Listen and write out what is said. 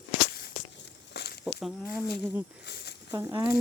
Po ang aming pang-ani.